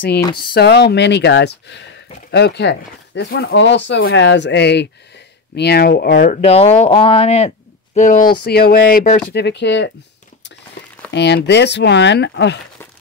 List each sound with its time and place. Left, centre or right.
0.6 s speech: left
6.3 s speech: left
8.5 s speech: left
9.3 s speech: left
11.1 s speech: left